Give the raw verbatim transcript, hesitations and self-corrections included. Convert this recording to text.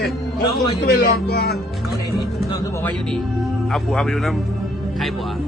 ผมไปลองก่อน น้องไหนนี่น้องคือบอกว่าอยู่นี่ เอาผัวไปอยู่น้ำ ใครผัว